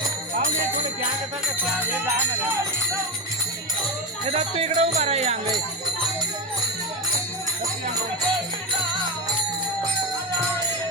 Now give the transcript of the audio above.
पाहुणे थोडं गँग सारखं गँग हे जाणार आहे. हे दत्तू, इकडे उभा राही अंग.